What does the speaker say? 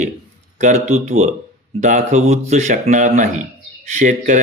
कर्तृत्व दाखवूच शकणार नाही. शेतकऱ्या.